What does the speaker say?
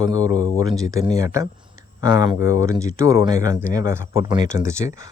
வந்து ஒரு இன்ச்சு தண்ணியாட்டம் நமக்கு ஒரு இன்ச்சு டு ஒரு 1.25 தண்ணியாட்டம் சப்போர்ட் பண்ணிகிட்டு இருந்துச்சு.